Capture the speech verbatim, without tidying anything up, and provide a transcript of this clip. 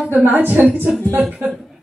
The match అని చెప్తారు కదా.